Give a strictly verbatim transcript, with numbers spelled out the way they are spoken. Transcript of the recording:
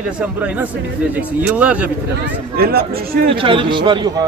Sen burayı nasıl bitireceksin? Yıllarca bitiremezsin. elli altmış kişi İki aylık iş var yok.